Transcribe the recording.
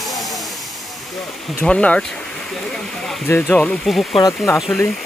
ঝর্ণার যে জল উপভোগ করার জন্য আসলেই।